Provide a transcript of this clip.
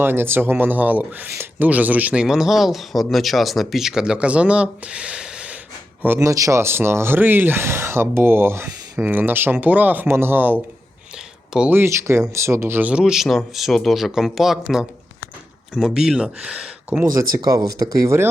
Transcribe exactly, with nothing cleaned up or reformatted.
Цього мангалу. Дуже зручний мангал, одночасно пічка для казана, одночасно гриль або на шампурах мангал, полички, все дуже зручно, все дуже компактно, мобільно. Кому зацікавив такий варіант,